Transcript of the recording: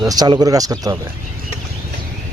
চালু করে কাজ করতে হবে।